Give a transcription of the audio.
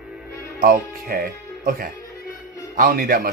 Okay. Okay. I don't need that much.